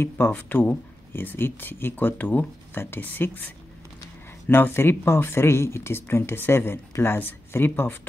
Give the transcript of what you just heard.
Power of 2 is it equal to 36. Now 3 power of 3, it is 27, plus 3 power of